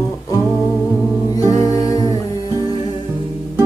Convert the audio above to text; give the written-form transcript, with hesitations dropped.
Oh, yeah.